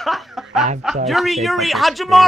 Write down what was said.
I'm sorry. Yuri, Yuri, Hajimaru!